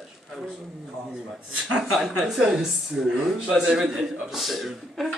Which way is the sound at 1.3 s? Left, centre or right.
Centre.